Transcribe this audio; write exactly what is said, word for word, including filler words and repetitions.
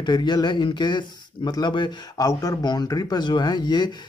Material है इनके मतलब आउटर बाउंड्री पर जो है ये।